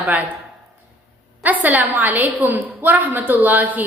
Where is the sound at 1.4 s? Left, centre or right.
Right.